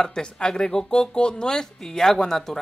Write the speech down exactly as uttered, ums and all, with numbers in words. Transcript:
Agrego coco, nuez y agua natural.